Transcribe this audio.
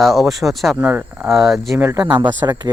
অবশ্যই হচ্ছে আপনার জিমেলটা নাম্বার ছাড়া ক্রিয়েট।